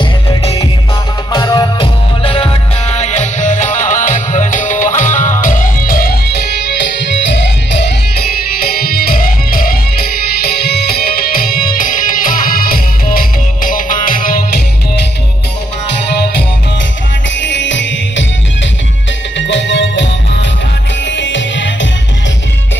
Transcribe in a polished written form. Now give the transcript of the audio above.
મેલડીમાં મારો કોલર ટાયટ રાખજો. હા. ગોગો મારો ગોગો મારો ગોગો.